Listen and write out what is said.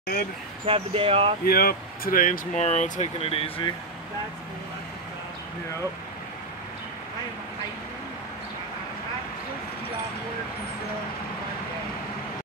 To have the day off? Yep, today and tomorrow, taking it easy. That's cool, that's what's up. Yep. I'm supposed to be off work until Monday.